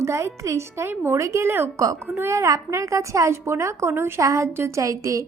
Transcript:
ক্ষুধায় তৃষ্ণায় মরে গেলেও কখনোই আর আপনার কাছে আসবো না কোনো সাহায্য চাইতে।